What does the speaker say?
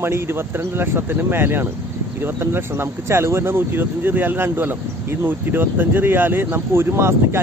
മണി 22 ലക്ഷത്തിന് മേലെയാണ്. 22 ലക്ഷം നമുക്ക് ചിലവ് വരുന്ന 125 റിയാൽ 2 കൊല്ലം. ഈ 125 റിയാൽ നമുക്ക് ഒരു മാസത്തേക്ക്.